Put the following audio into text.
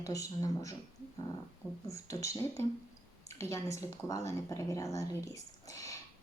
Точно не можу вточнити. Я не слідкувала, не перевіряла реліз.